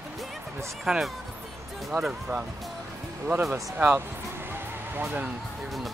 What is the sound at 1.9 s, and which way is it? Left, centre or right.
Speech, right.